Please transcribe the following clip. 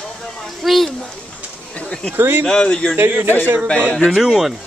Cream. Cream? No, your new favorite band. Your new one.